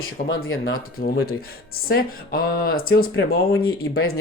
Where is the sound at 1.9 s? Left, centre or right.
Left.